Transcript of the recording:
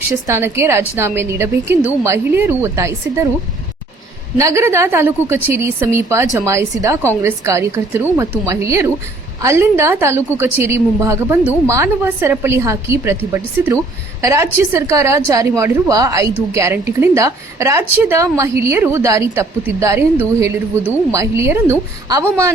ಸ್ಥಾನಕ್ಕೆ ರಾಜೀನಾಮೆ ನೀಡಬೇಕೆಂದು ಮಹಿಳೆಯರು ಒತ್ತಾಯಿಸಿದ್ದರು. ನಗರದ ತಾಲೂಕು ಕಚೇರಿ ಸಮೀಪ ಜಮಾಯಿಸಿದ ಕಾಂಗ್ರೆಸ್ ಕಾರ್ಯಕರ್ತರು ಮತ್ತು ಮಹಿಳೆಯರು ಅಲ್ಲಿಂದ ತಾಲೂಕು ಕಚೇರಿ ಮುಂಭಾಗ ಬಂದು ಮಾನವ ಸರಪಳಿ ಹಾಕಿ ಪ್ರತಿಭಟಿಸಿದರು. ರಾಜ್ಯ ಸರ್ಕಾರ ಜಾರಿ ಮಾಡಿರುವ 5 ಗ್ಯಾರಂಟಿಗಳಿಂದ ರಾಜ್ಯದ ಮಹಿಳೆಯರು ದಾರಿ ತಪ್ಪುತ್ತಿದ್ದಾರೆ ಎಂದು ಹೇಳಿರುವುದು ಮಹಿಳೆಯರನ್ನು ಅವಮಾನ.